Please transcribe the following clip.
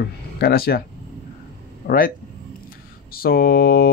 Kana siya. Alright. So